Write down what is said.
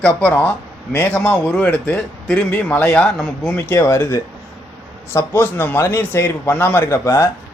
அதுக்கப்புறம் மேகமாக உருவெடுத்து திரும்பி மழையாக நம்ம பூமிக்கே வருது. சப்போஸ் இந்த மழைநீர் சேகரிப்பு பண்ணாமல் இருக்கிறப்ப.